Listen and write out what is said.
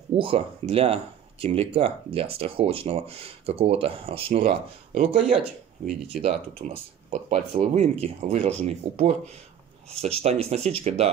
Ухо для темляка, для страховочного какого-то шнура. Рукоять, видите, да, тут у нас подпальцевые выемки, выраженный упор. В сочетании с насечкой, да,